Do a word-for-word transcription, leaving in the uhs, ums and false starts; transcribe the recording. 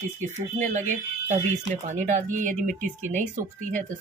इसकी सूखने लगे तभी इसमें पानी डालिए। यदि मिट्टी इसकी नहीं सूखती है तो।